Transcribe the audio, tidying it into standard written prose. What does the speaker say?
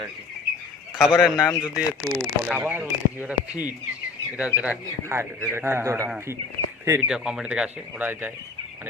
আর কি। খাবারের নাম যদি একটু বলেন। খাবার বলতে কি, ওটা ফিড, এটা যেটা খায়, যেটা খাদ্যটা ফিড, ফিডটা কোম্পানি থেকে আসে, ওরাই দেয়। মানে।